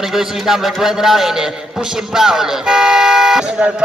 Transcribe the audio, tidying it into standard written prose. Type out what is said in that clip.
Jersey number 29, pushing foul.